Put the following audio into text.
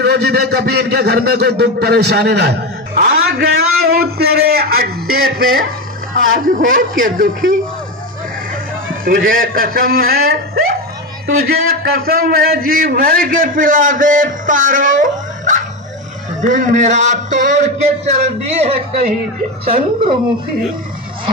रोजी दे, कभी इनके घर में कोई दुख परेशानी ना आए। आ गया हूँ तेरे अड्डे पे आज हो के दुखी, तुझे कसम है, तुझे कसम है, जी भर के पिला दे तारो, दिल मेरा तोड़ के चल दी है कहीं चंद्रमुखी।